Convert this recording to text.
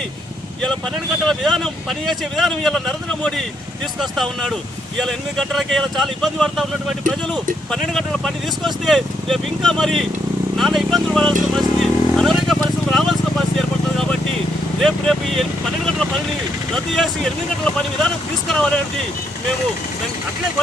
ఇలా 12 గంటల విధానం పనిచేసే విధానం ఇలా నరేంద్ర మోడీ తీసుకొస్తా ఉన్నాడు. ఇలా 8 గంటలకే ఇలా చాలా ఇబ్బంది పడుతూ ఉన్నటువంటి ప్రజలు 12 గంటల పని తీసుకొస్తే రేపు ఇంకా మరి నానా ఇబ్బందులు పడాల్సిన పరిస్థితి, అనారోగ్య పరిస్థితులు రావాల్సిన పరిస్థితి ఏర్పడుతుంది. కాబట్టి రేపు ఈ 12 గంటల పనిని రద్దు చేసి 8 గంటల పని విధానం తీసుకురావాలనేది మేము దాన్ని అట్లే.